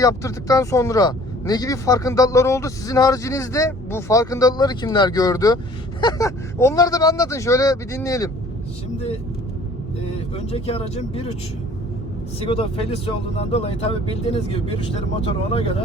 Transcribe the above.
Yaptırdıktan sonra ne gibi farkındalıklar oldu? Sizin haricinizde bu farkındalıkları kimler gördü? Onları da bir anlatın, şöyle bir dinleyelim. Şimdi önceki aracım 1.3 Skoda Felicia olduğundan dolayı tabi bildiğiniz gibi 1.3'lerin motoru ona göre.